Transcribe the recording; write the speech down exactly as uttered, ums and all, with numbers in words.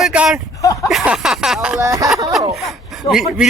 ก่อน เอาแล้ว วิ